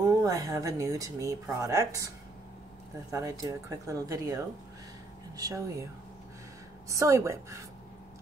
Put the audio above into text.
Oh, I have a new to me product. I thought I'd do a quick little video and show you. Soywhip.